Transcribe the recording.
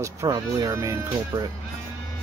Was probably our main culprit.